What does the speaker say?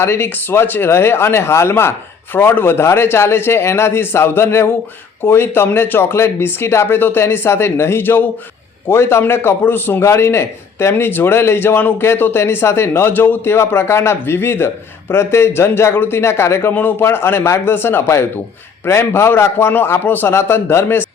શારીરિક સ્વચ્છ રહે અને હાલમાં ફ્રોડ વધારે ચાલે છે, એનાથી સાવધાન રહેવું. કોઈ તમને ચોકલેટ, બિસ્કિટ આપે તો તેની સાથે નહીં જવું. કોઈ તમને કપડું સુંઘાડીને તેમની જોડે લઈ જવાનું કહે તો તેની સાથે ન જવું. તેવા પ્રકારના વિવિધ પ્રત્યે જનજાગૃતિના કાર્યક્રમોનું પણ અને માર્ગદર્શન અપાયું હતું. પ્રેમ ભાવ રાખવાનો આપણો સનાતન ધર્મ એ.